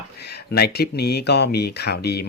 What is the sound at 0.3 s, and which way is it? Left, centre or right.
Speech, left.